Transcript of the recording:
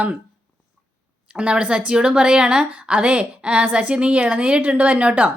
നമ്മുടെ സച്ചിയോടും പറയാണ്, അതെ സച്ചി നീ ഇളനീരിട്ടുണ്ട് വന്നോട്ടോ.